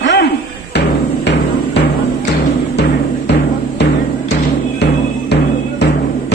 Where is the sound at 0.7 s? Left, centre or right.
Left.